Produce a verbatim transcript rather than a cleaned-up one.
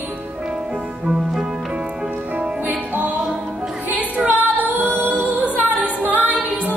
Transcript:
With all his troubles on his mind, he's